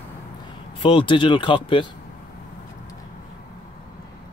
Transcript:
Full digital cockpit.